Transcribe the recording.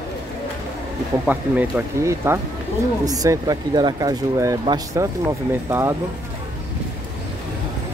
O compartimento aqui, tá? O centro aqui de Aracaju é bastante movimentado.